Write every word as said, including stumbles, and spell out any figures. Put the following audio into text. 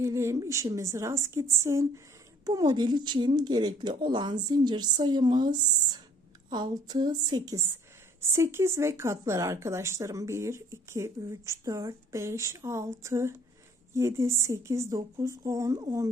Diyelim, işimiz rast gitsin. Bu model için gerekli olan zincir sayımız altı, sekiz. sekiz ve katlar arkadaşlarım. bir, iki, üç, dört, beş, altı, yedi, sekiz, dokuz, on, on.